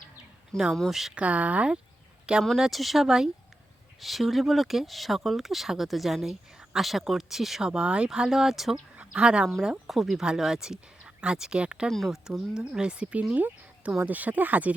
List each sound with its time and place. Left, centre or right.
0.7 s speech: centre
1.1 s speech: centre
2.4 s speech: centre
9.0 s speech: centre
11.9 s speech: centre
12.2 s speech: centre